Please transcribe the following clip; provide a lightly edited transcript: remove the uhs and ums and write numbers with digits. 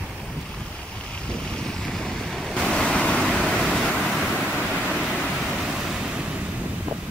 (no speech)